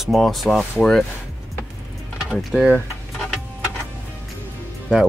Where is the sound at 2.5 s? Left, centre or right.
Centre.